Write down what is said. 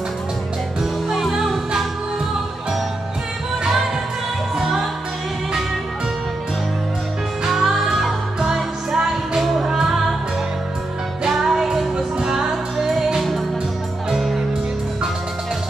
Nalipay na unta ko, kay mura na kay something. Apan sa imuha, dahil it was nothing.